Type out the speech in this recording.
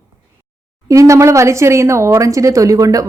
ഇനി നമ്മൾ വലിച്ചെറിയുന്ന ഓറഞ്ചിന്റെ തൊലി കൊണ്ട്